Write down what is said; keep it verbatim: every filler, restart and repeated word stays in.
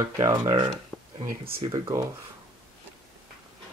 Look down there and you can see the Gulf.